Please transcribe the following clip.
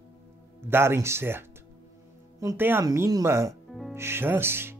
darem certo. Não tem a mínima chance.